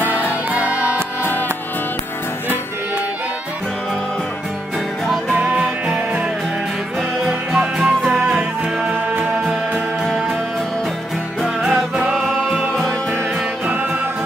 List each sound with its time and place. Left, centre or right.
0.1 s music: right
5.3 s music: right
7.2 s music: centre
11.6 s music: centre